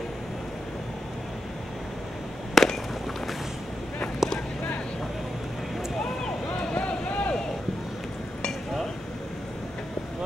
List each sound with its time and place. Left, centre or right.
2.5 s fireworks: centre
4.2 s a sound: centre
6.7 s vehicle: left